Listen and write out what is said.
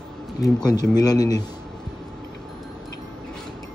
Ini bukan cemilan ini.